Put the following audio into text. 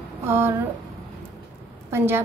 और पंजाब।